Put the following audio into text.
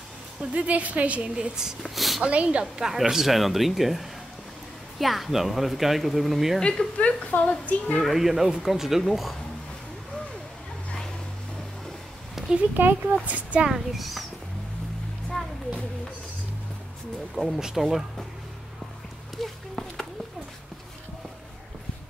Want dit heeft geen zin, dit. Alleen dat paard. Ja, ze zijn aan het drinken, hè? Ja. Nou, we gaan even kijken, wat hebben we nog meer? Ukkepuk, Valentina. Hier aan de overkant zit ook nog. Even kijken wat daar is. Daar weer is. Ook allemaal stallen. Hier kunnen we drinken.